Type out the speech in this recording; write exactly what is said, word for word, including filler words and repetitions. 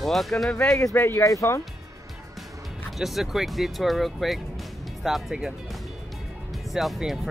Welcome to Vegas, baby. You got your phone? Just a quick detour real quick. Stop, take a selfie in front.